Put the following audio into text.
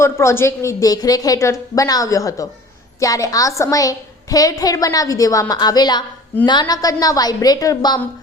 પ્રોજેક્ટની દેખરેખ હેઠળ બનાવ્યો હતો. ત્યારે આ સમયે ઠેર ઠેર બનાવી દેવામાં આવેલા નાના કદના વાઇબ્રેટર બમ્પ.